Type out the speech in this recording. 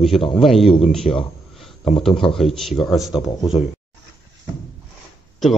维修档，万一有问题啊，那么灯泡可以起个二次的保护作用。这个。